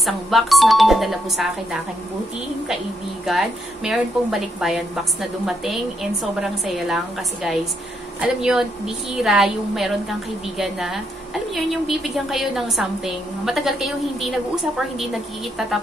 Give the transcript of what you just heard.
Isang box na pinadala po sa akin na aking butihing kaibigan. Meron pong balikbayan box na dumating and sobrang saya lang kasi guys, alam niyo yun, bihira yung meron kang kaibigan na, alam niyo yun, yung bibigyan kayo ng something. Matagal kayong hindi nag-uusap or hindi nagkikita.